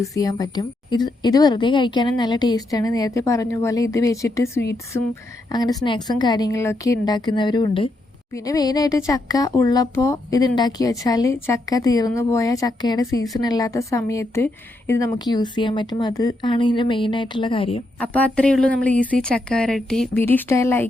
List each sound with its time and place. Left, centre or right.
0.1 s speech: centre
18.0 s speech: centre